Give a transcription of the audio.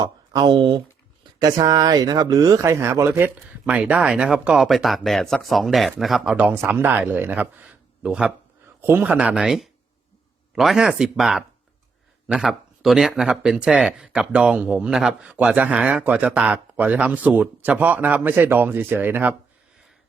เอา กระชายนะครับ หรือใครหาบอระเพ็ดใหม่ได้นะครับ ก็เอาไปตากแดดสัก2แดดนะครับ เอาดองซ้ำได้เลยนะครับ ดูครับ คุ้มขนาดไหน150 บาท นะครับ ตัวเนี้ยนะครับเป็นแช่กับดองผมนะครับ กว่าจะหากว่าจะตากกว่าจะทำสูตรเฉพาะนะครับ ไม่ใช่ดองเฉยๆนะครับ